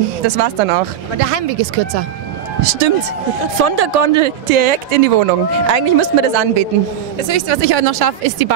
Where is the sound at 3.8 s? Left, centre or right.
Right.